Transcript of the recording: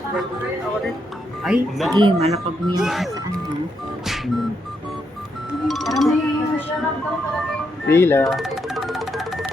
Ay, sige, malapag mo yan kung saan ha. Pila.